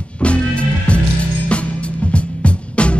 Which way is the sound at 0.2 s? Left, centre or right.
Left.